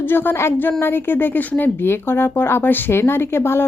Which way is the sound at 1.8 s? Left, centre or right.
Left.